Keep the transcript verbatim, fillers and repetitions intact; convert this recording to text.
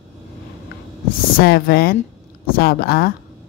Seven, sab'a.